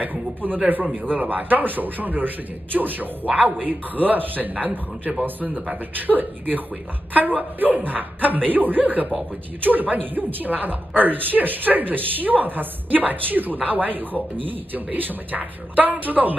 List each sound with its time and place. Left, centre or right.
0.0 s speech: right
3.3 s speech: right